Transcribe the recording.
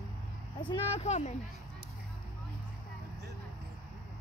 That's not coming.